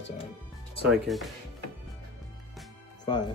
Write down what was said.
Psychic. 5.